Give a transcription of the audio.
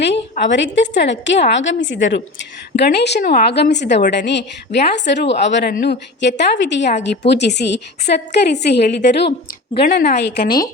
ಅವರಿದ್ದ ಸ್ಥಳಕ್ಕೆ ಆಗಮಿಸಿದರು. ಗಣೇಶನು ಆಗಮಿಸಿದ ಒಡನೆ ವ್ಯಾಸರು ಅವರನ್ನು ಯಥಾವಿಧಿಯಾಗಿ ಪೂಜಿಸಿ ಸತ್ಕರಿಸಿ ಹೇಳಿದರು, ಗಣನಾಯಕನೇ.